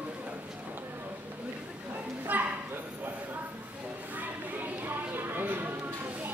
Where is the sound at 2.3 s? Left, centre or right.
Right.